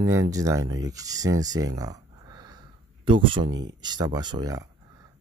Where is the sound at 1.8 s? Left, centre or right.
Centre.